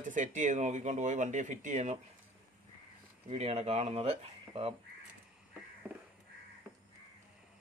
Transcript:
Set ചെയ്ത് നോക്കിക്കൊണ്ട് പോയി വണ്ടിയെ ഫിറ്റ് ചെയ്യുന്നു വീഡിയോ ആണ് കാണുന്നത്. അപ്പം.